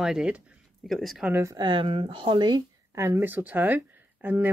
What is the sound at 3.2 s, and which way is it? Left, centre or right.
Speech, right.